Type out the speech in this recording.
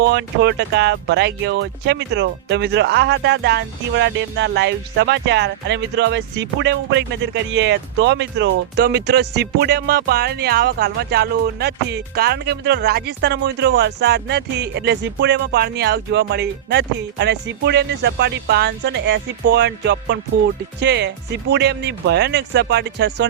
16% ભરાઈ ગયો છે મિત્રો. તો મિત્રો, આ હતા દાંતીવાડા ડેમના લાઈવ સમાચાર. અને મિત્રો, હવે સીપુ ડેમ ઉપર એક નજર કરીએ તો મિત્રો, સીપુ ડેમમાં પાણીની આવક હાલમાં ચાલુ નથી, કારણ કે મિત્રો, રાજસ્થાનમાં મિત્રો વરસાદ નથી, એટલે સીપુ ડેમમાં પાણીની આવક જોવા મળી નથી. અને સીપુ ડેમની સપાટી 580.54 ફૂટ છે. સીપુ ડેમની ભયાનક સપાટી 600.